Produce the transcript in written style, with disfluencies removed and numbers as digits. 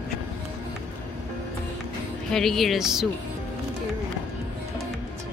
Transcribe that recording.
Herrera Soup.